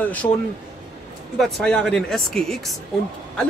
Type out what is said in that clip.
Schon über 2 Jahre den SGX und alle